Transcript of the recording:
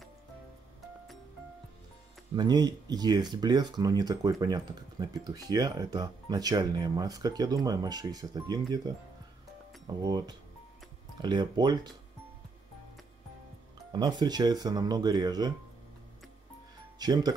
На ней есть блеск, но не такой, понятно, как на петухе. Это начальный МС, как я думаю, МС-61 где-то. Вот. Леопольд. Она встречается намного реже, чем так.